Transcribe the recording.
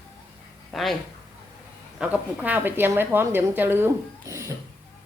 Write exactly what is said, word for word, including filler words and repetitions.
ไป เอากระปุกข้าวไปเตรียมไว้พร้อมเดี๋ยวมันจะลืม